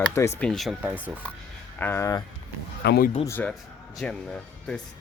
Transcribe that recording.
To jest 50 pensów. A mój budżet dzienny to jest